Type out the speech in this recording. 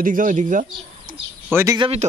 এদিক যাও, এদিক যা, ওই দিক যাবি তো।